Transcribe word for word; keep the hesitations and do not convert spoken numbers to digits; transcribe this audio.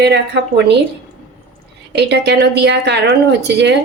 রাখা পনির। এইটা কেন দেওয়া কারণ হচ্ছে যে।